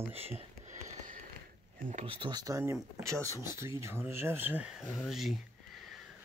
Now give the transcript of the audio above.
Ще. Він просто останнім часом стоїть в гаражі вже в гаражі.